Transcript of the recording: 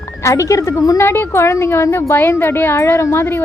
அடிக்கிறதுக்கு முன்னாடியே குழந்தைங்க வந்து பயந்து அப்படியே அழற மாதிரி.